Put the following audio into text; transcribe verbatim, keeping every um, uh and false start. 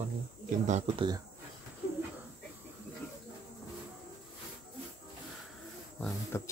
Bikin takut aja. Mantap.